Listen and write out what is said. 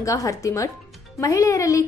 ಹರ್ತಿಮಠ್, ಮಹಿಳೆಯರಲ್ಲಿ.